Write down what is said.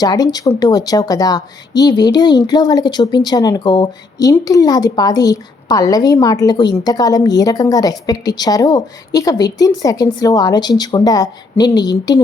జాడించుకుంటూ వచ్చావు కదా. ఈ వీడియో ఇంట్లో వాళ్ళకి చూపించాననుకో, ఇంటిల్లాది పాది పల్లవి మాటలకు ఇంతకాలం ఏ రకంగా రెస్పెక్ట్ ఇచ్చారో ఇక వితిన్ సెకండ్స్లో ఆలోచించకుండా నిన్ను ఇంటి.